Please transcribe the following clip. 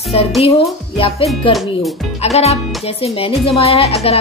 सर्दी हो या फिर गर्मी हो, अगर आप जैसे मैंने जमाया है, अगर